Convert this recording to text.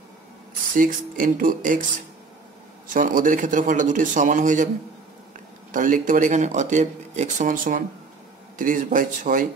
6 into x সমান ওদের ক্ষেত্রফলটা দুটোই সমান হয়ে যাবে। তাহলে লিখতে পারি এখানে অতএব এক্স সমান সমান 30/6।